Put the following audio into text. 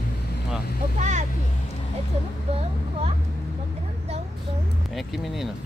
Ó. Ô, papi, eu tô no banco, ó. Mó grandão o banco. Vem aqui, menina.